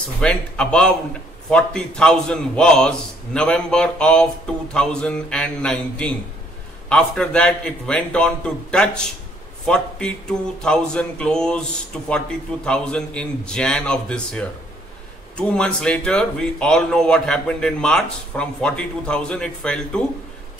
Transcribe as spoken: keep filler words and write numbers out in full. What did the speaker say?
Went above forty thousand was November of two thousand nineteen. After that, it went on to touch forty-two thousand, close to forty-two thousand in Jan of this year. Two months later, we all know what happened in March. From forty-two thousand, it fell to